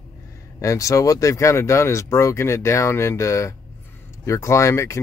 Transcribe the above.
And so what they've kind of done is broken it down into your climate